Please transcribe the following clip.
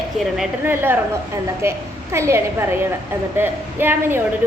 കിരണേട്ടനും എല്ലാം ഇറങ്ങും എന്നൊക്കെ കല്യാണി പറയണം. എന്നിട്ട് യാമിനിയോടൊരു